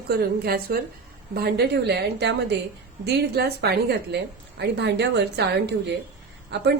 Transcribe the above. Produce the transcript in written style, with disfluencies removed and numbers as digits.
करून गॅसवर भांडं ठेवलंय आणि त्यामध्ये 1.5 ग्लास पाणी घातले आणि भांड्यावर चाळण ठेवली. आपण.